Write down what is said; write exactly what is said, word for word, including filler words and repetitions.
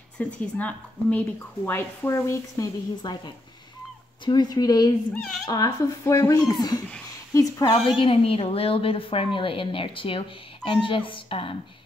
Since he's not maybe quite four weeks, maybe he's like a two or three days off of four weeks, he's probably gonna need a little bit of formula in there too. And just, um,